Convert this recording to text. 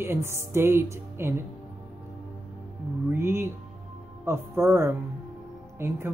Reinstate and reaffirm.